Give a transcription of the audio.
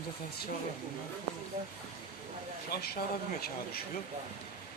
Ters çağırıyor. Şu aşağıda bir mekana düşüyor.